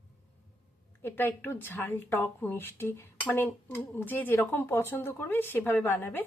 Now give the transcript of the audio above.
এটা একটু ঝাল, টক, মিষ্টি, মানে যে যেরকম পছন্দ করবে সেভাবে বানাবে।